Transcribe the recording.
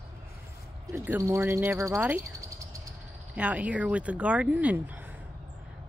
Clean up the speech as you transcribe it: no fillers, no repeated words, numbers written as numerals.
Good morning, everybody. Out here with the garden and